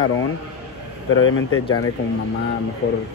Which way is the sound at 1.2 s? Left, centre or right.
Left.